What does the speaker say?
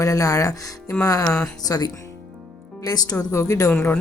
ನಿಮ್ಮ ಸಾರಿ, ಪ್ಲೇಸ್ಟೋರ್ಗೆ ಹೋಗಿ ಡೌನ್ಲೋಡ್.